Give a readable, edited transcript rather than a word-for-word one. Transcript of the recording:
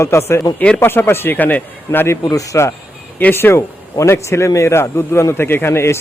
চলতেছে এবং এর পাশাপাশি এখানে নারী পুরুষরা এসেও অনেক ছেলে মেয়েরা দূর দূরান্ত থেকে এখানে এসে।